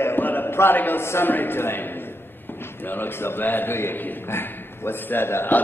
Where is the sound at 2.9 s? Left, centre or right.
Left.